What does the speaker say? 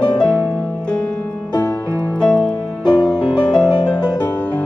(no speech)